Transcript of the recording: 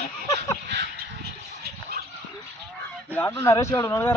దాంట్లో నరేష్ గారు ఉన్నాడు.